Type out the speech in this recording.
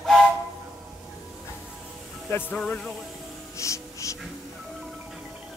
That's the original.